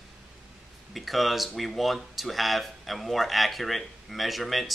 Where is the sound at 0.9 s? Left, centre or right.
Centre.